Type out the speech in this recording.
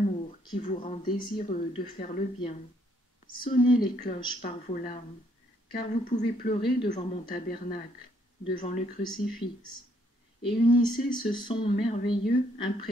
L'amour qui vous rend désireux de faire le bien. Sonnez les cloches par vos larmes, car vous pouvez pleurer devant mon tabernacle, devant le crucifix, et unissez ce son merveilleux.